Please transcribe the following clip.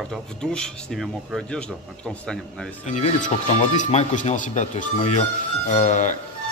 В душ, снимем мокрую одежду, а потом встанем на весь. Кто не верит, сколько там воды, майку снял себя, то есть мы ее.